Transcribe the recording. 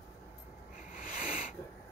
(no speech)